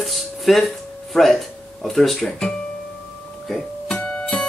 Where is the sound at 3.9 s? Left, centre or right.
Left.